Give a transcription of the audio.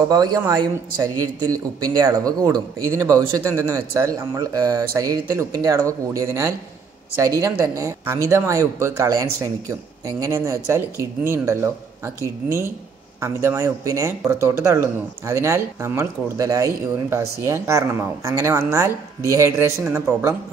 സ്വാഭാവികമായും ശരീരത്തിൽ ഉപ്പിൻ്റെ അളവ് കൂടും. ഇതിന് ഭവിഷ്യത്ത് എന്തെന്ന് വെച്ചാൽ നമ്മൾ ശരീരത്തിൽ ഉപ്പിൻ്റെ അളവ് കൂടിയതിനാൽ ശരീരം തന്നെ അമിതമായ ഉപ്പ് കളയാൻ ശ്രമിക്കും. എങ്ങനെയെന്ന് വെച്ചാൽ കിഡ്നി ഉണ്ടല്ലോ, ആ കിഡ്നി അമിതമായ ഉപ്പിനെ പുറത്തോട്ട് തള്ളുന്നു. അതിനാൽ നമ്മൾ കൂടുതലായി യൂറിൻ പാസ് ചെയ്യാൻ കാരണമാവും. അങ്ങനെ വന്നാൽ ഡീഹൈഡ്രേഷൻ എന്ന പ്രോബ്ലം.